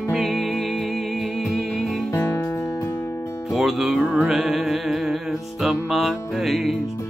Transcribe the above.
Me for the rest of my days.